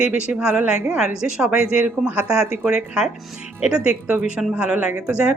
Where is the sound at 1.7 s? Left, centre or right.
Right.